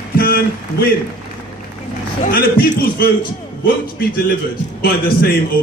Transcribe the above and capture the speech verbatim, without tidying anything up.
Can win. And a people's vote won't be delivered by the same old.